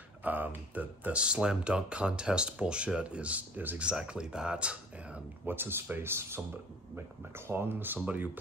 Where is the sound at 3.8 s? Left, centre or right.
Centre.